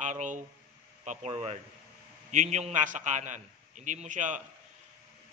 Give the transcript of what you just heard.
Arrow pa forward. Yun yung nasa kanan. Hindi mo siya.